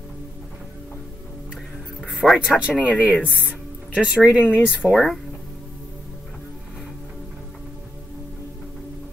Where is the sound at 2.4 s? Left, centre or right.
Centre.